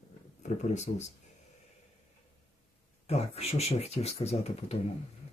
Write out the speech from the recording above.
Припорисус. Так, що ще я хотів сказати по тому?